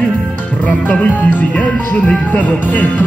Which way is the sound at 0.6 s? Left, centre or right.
Left.